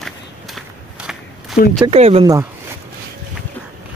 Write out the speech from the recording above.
ہݨ چکرے بندہ۔